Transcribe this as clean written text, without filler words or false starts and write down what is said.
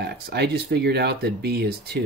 I just figured out that b is 2.